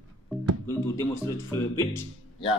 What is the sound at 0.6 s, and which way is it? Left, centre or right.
Speech, centre.